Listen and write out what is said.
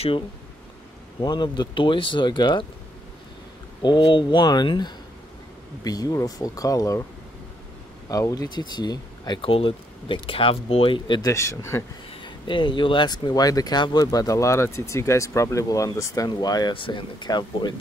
You one of the toys I got, 01, beautiful color Audi TT. I call it the Cowboy edition. Yeah, you'll ask me why the cowboy, but a lot of TT guys probably will understand why I'm saying the cowboy.